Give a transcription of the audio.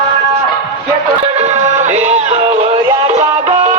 एक वऱ्याचा.